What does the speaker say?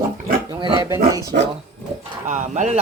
Yung 11 days nyo, malalaki.